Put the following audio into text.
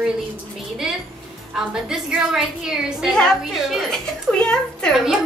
Really made it. But this girl right here said that we should. We have to. Have you